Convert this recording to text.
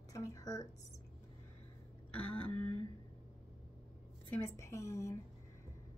Tummy hurts. Same as pain.